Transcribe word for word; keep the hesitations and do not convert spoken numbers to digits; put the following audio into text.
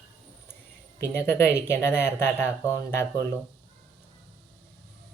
പിന്നൊക്കെ കഴിക്കേണ്ട നേരത്താട്ടാക്കോ ഉണ്ടാക്കുള്ളൂ.